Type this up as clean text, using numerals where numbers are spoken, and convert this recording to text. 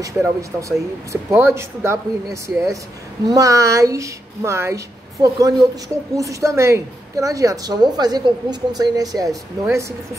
Esperar o edital sair. Você pode estudar para o INSS, mas focando em outros concursos também. Porque não adianta, só vou fazer concurso quando sair INSS. Não é assim que funciona.